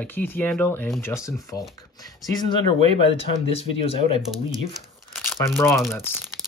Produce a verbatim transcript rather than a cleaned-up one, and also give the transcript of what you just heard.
Keith Yandle and Justin Falk. Season's underway by the time this video's out, I believe. If I'm wrong, that's